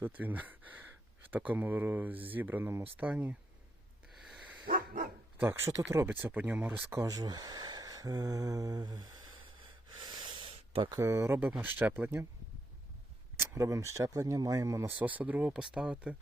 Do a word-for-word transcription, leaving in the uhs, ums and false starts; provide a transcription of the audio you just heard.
Тут він в такому розібраному стані. Так, що тут робиться, по ньому розкажу. Е, Так, е, робимо щеплення. Робимо щеплення, маємо насоса другого поставити.